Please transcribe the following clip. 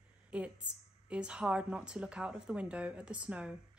It is hard not to look out of the window at the snow.